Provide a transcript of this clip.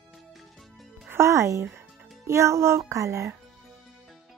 5. Yellow color.